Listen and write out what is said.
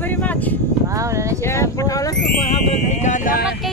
Very much. Wow, na siya. Yes, pagkalas ko mga habal kay Gala. Salamat kay.